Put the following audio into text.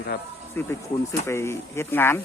ครับ ซื้อไปขุน ซื้อไปเฮ็ดงาน